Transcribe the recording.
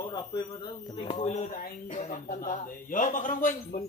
ដល់ពេលមកទៅអង្គុយលើតែឯងយកមកក្នុងវិញ។